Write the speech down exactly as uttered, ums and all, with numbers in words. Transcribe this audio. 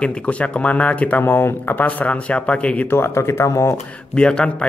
Tikusnya kemana, kita mau apa serang siapa kayak gitu, atau kita mau biarkan.